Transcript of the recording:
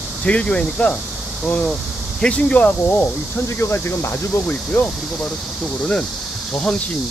제일교회니까 개신교하고 이 천주교가 지금 마주보고 있고요. 그리고 바로 저쪽으로는 저항시인.